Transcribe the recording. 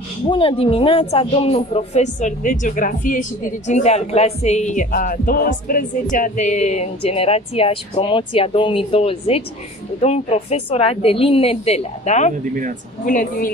Bună dimineața, domnul profesor de geografie și diriginte al clasei a 12-a de generația și promoția 2020, domnul profesor Adelin Nedelea, da? Bună dimineața! Bună dimineața!